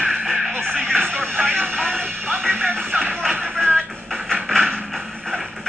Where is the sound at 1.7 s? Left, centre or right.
Right.